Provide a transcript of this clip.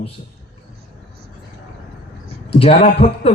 ज्याला फक्त.